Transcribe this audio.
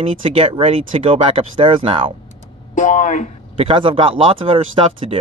I need to get ready to go back upstairs now. Why? Because I've got lots of other stuff to do.